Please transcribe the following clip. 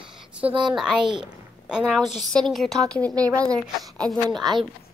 So then I was just sitting here talking with my brother, and then I